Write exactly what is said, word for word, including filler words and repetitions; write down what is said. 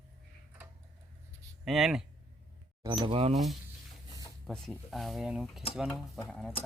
અહીંયા આવીને પેલા દબાવવાનું, પછી આવે એનું ખેંચવાનું, પછી આને.